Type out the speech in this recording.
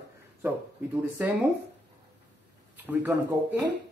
So we do the same move. We're gonna go in.